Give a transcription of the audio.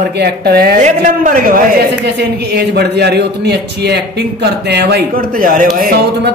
के एक्टर है, एक नंबर के भाई। जैसे जैसे इनकी एज बढ़ती जा रही है उतनी अच्छी एक्टिंग करते हैं भाई, करते जा रहे भाई। साउथ में।